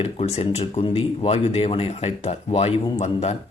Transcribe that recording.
சென்று குந்தி வாயுதேவனை அழைத்தாள். வாயுவும் வந்தான்.